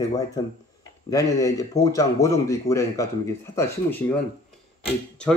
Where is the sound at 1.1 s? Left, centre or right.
Centre.